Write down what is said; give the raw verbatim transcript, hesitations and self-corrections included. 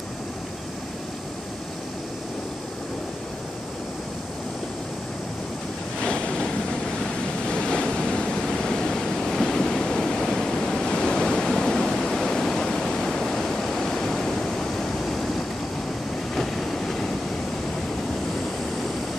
(no speech)